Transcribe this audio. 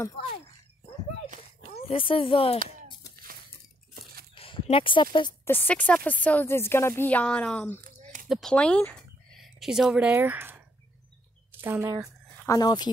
This is the next episode. The sixth episode is gonna be on the plane. She's over there, down there. I don't know if you.